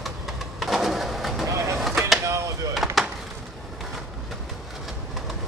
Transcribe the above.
Now I hesitated, now I won't do it.